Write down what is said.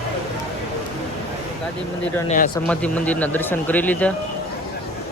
ગાંધી મંદિર અને સમાધિ મંદિરના દર્શન કરી લીધા.